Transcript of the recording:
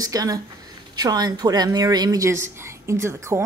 Just going to try and put our mirror images into the corner.